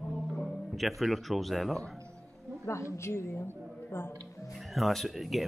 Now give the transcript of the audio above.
Jeffrey Luttrell's there, look. That's Julian. There. Oh, get